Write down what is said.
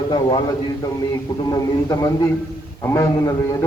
వాళ్ళ జీవితం, మీ కుటుంబం, ఇంతమంది అమ్మాయిలు ఉన్నారు.